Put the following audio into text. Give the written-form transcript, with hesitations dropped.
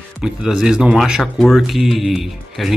Muitas das vezes não acha a cor que a gente